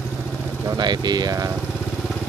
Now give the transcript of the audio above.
Chỗ này thì.